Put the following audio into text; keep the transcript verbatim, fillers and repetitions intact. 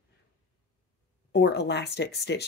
or elastic stitched.